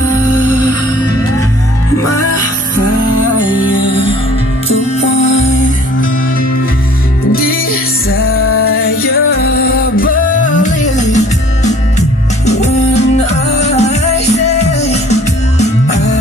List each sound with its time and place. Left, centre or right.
7.3 s music: left
8.1 s music: left
9.0 s music: left